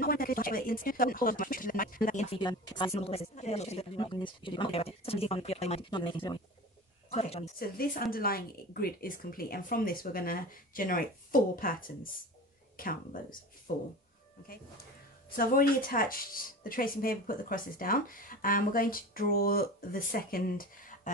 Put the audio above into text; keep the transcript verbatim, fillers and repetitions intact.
So this underlying grid is complete, and from this we're going to generate four patterns. Count those four. Okay. So I've already attached the tracing paper, put the crosses down, and we're going to draw the second.